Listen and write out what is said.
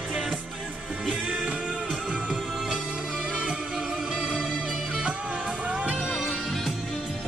Dance with you.